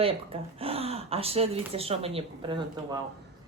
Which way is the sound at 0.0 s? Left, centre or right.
Centre.